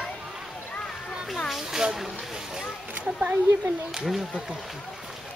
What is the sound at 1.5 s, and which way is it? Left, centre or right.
Speech, centre.